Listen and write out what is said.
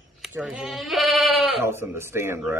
Jersey. Helps them to stand right.